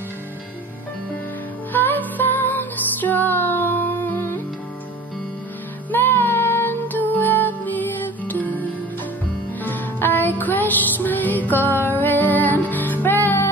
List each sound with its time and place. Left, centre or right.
1.7 s music: left
5.9 s music: left
9.7 s music: left